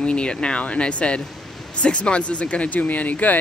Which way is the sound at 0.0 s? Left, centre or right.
Left.